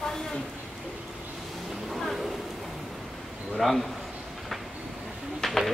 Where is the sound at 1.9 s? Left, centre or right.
Centre.